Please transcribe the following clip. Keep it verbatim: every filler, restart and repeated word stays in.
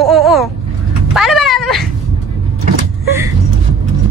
Oo, oo. Paano ba natin?